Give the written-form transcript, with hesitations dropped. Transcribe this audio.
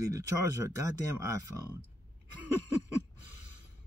To charge her goddamn iPhone.